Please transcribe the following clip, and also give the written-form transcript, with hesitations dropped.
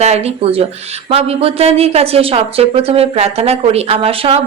বিপত্তারিণী পুজো। মা বিপত্তারিণীর কাছে সবচেয়ে প্রথমে প্রার্থনা করি আমার সব।